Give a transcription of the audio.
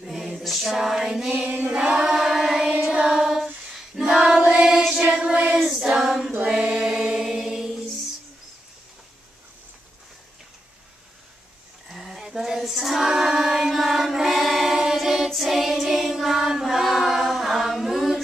May the shining light of knowledge and wisdom blaze. At the time I'm meditating on Mahamudra.